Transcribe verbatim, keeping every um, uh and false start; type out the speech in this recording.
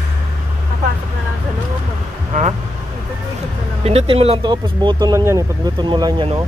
Papasok na lang sa loob. Ha? Ikot-ikot na lang. Pindutin mo lang to, push button man yan eh. Pindutin mo lang yan, oh.